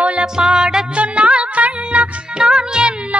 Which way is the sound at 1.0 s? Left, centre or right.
Right.